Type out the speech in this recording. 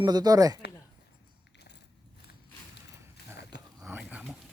Na, Dottore. Ito, aking amo.